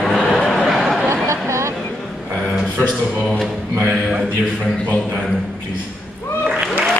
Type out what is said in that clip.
First of all, my dear friend Paul Dano, please.